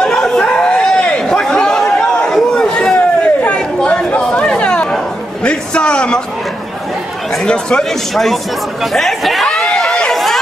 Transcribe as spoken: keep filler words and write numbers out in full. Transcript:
Nichts da, macht. Ey, was soll die Scheiße? Hey!